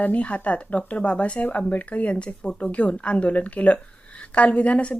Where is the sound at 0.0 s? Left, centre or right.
Left.